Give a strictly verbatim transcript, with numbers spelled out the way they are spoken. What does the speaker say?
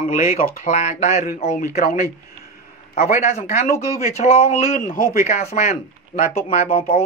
ង់គ្លេសក៏ខ្លាចដែររឿងអូមីក្រុងនេះ។ អ្វីដែលសំខាន់នោះគឺវាឆ្លងលឿនហួសពីការស្មាន ដែលពុកម៉ែបងប្អូន។